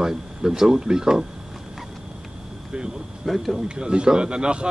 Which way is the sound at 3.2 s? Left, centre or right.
Centre.